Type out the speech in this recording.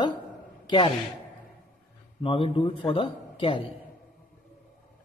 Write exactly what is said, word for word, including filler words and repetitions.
Carry. Now we do it for the carry.